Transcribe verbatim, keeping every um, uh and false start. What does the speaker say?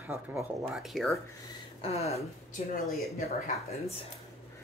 Heck of a whole lot here. Um, generally, it never happens.